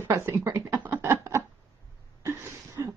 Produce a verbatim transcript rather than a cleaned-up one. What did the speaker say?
Depressing right now.